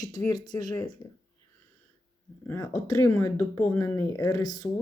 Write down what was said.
Четвірці жезлів. Отримує доповнений ресурс.